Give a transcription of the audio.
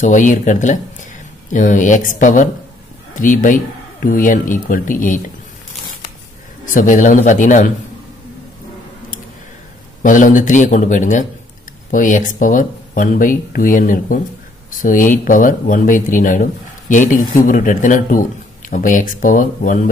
So y இருக்கிற இடத்துல x power 3 by 2n equal to 8. So இப்போ இதில் வந்து பார்த்தீங்கன்னா முதல்ல வந்து 3யை கொண்டு போயிடுங்க. இப்போ x power 1 by 2n இருக்கும். So 8 power 1 by 3 ஆகிடும். 8க்கு கியூப் ரூட் எடுத்தீங்கன்னா 2. அப்போ x power 1.